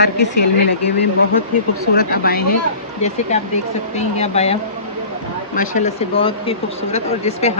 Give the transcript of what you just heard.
की सेल में लगे हुए हैं। बहुत ही खूबसूरत अबाए हैं, जैसे कि आप देख सकते हैं ये अबाया माशाल्लाह से बहुत ही खूबसूरत और जिस पे।